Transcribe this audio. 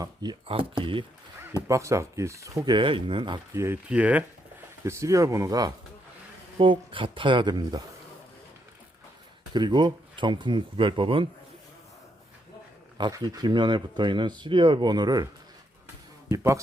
이 악기, 이 박스 악기 속에 있는 악기의 뒤에 그 serial 번호가 꼭 같아야 됩니다. 그리고 정품 구별법은 악기 뒷면에 붙어 있는 serial 번호를 이 박스